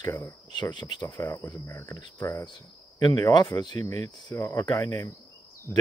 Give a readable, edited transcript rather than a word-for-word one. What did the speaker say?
Got to sort some stuff out with American Express. In the office, he meets a guy named